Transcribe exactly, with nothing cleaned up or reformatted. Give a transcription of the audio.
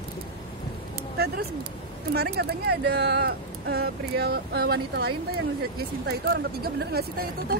Teh, terus kemarin katanya ada uh, pria uh, wanita lain teh yang Yasinta itu orang ketiga, bener nggak sih teh itu teh?